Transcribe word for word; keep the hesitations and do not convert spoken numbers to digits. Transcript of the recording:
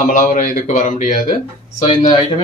நம்மளா ஒரு இதுக்கு வர முடியாது. ஸோ இந்த ஐட்டமே.